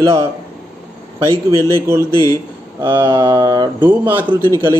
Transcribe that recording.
ఇలా పైకి వెళ్ళే కొలది డోమ్ ఆకృతిని కలిగి.